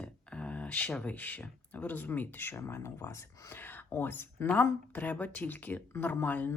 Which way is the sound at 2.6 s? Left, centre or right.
Left.